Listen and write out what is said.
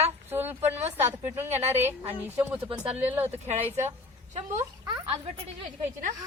चूल पण मस्त आता पेटून घेणार आहे. आणि शंभूचं पण चाललेलं होतं खेळायचं. शंभू, आज बटाट्याची भाजी खायची ना?